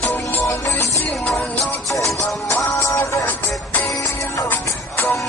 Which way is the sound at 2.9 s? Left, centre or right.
Left.